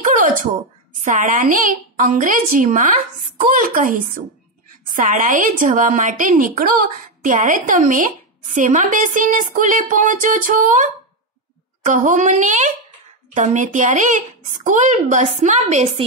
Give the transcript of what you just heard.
નીકળો છો. શાળાને અંગ્રેજીમાં સ્કૂલ કહીશું. શાળાએ જવા માટે નીકળો ત્યારે તમે શેમાં બેસીને સ્કૂલે પહોંચો છો? કહો મને. તમે ત્યારે સ્કૂલ બસમાં બેસી.